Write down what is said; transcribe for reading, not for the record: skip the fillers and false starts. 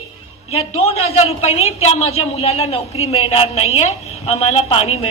या 2000 रुपयांनी त्या माझ्या मुलाला नोकरी मिळणार नाहीये, आम्हाला पाणी मिळणार.